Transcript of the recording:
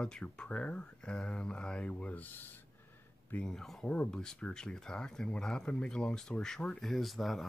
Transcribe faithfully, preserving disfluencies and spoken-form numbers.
Through prayer, and I was being horribly spiritually attacked. And what happened, make a long story short, is that